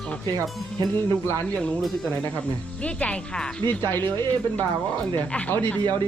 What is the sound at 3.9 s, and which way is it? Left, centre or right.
Speech, left.